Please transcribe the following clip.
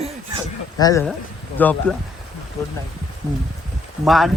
काय झालं? झोपला. मान.